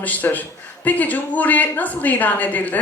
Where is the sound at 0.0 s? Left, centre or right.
Left.